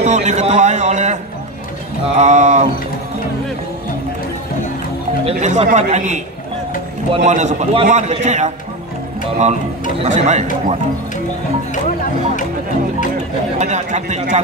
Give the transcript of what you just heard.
Itu diketuai oleh Elizabeth lagi. Puan Elizabeth. Puan kecil ah. Nasib baik puan. Banyak cantik.